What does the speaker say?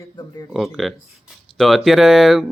એકદમ ready. Okay, તો અત્યારે.